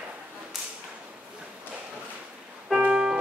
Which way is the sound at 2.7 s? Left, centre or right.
Right.